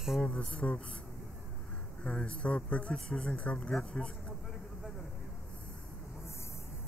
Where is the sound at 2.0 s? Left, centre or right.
Left.